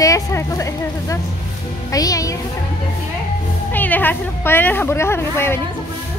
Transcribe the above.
Esas cosas, esas dos. Ahí, déjaselo. Ahí, déjaselo. Ponle las hamburguesas porque puede venir.